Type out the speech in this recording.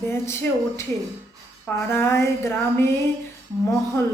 বেছে ওঠে পাড়ায় গ্রামে মহল।